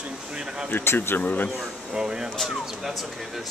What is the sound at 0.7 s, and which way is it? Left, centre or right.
Speech, left.